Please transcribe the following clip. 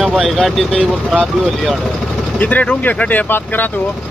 भाई गाड़ी कई वो खराब भी हो लिया। कितने डूंगे खड़े हैं, बात करा तो।